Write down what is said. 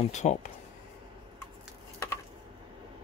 On top.